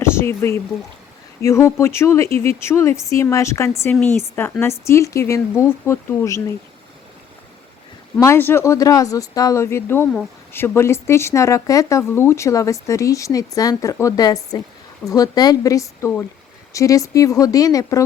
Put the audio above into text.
Перший вибух. Його почули і відчули всі мешканці міста, настільки він був потужний. Майже одразу стало відомо, що балістична ракета влучила в історичний центр Одеси, в готель «Брістоль». Через півгодини.